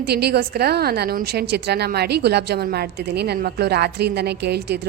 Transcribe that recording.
ತಿಂಡಿಗೋಸ್ಕರ ನಾನು ಹುಣ್ಸೆಹಣ್ಣು ಚಿತ್ರಾನ್ನ ಮಾಡಿ ಗುಲಾಬ್ ಜಾಮೂನ್ ಮಾಡ್ತಿದ್ದೀನಿ. ನನ್ನ ಮಕ್ಕಳು ರಾತ್ರಿಯಿಂದನೇ ಕೇಳ್ತಿದ್ರು.